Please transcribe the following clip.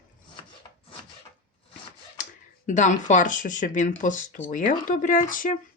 Дам фаршу, щоб він постояв добряче.